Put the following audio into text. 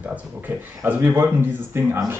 Dazu, okay. Also wir wollten dieses Ding anschauen.